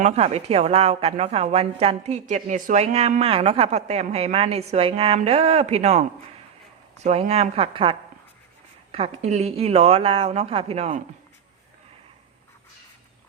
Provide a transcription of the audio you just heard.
เนาะค่ะไปเที่ยวลาวกันเนาะค่ะ วันจันทร์ที่7นี่สวยงามมากเนาะค่ะพอแต้มให้มานี่สวยงามเด้อพี่น้อง สวยงามคักคัก คักอีหลีอีหลอลาวเนาะค่ะพี่น้อง